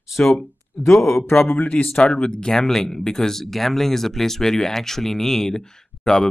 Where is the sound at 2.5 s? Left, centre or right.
Centre.